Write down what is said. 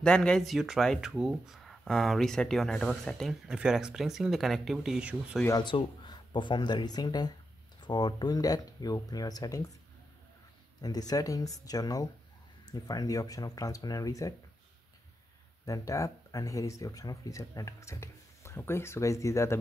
Then guys, you try to reset your network setting. If you are experiencing the connectivity issue, so you also perform the reset. For doing that, you open your settings. In the settings journal, you find the option of transparent and reset, then tap, and here is the option of reset network setting. Okay, so guys, these are the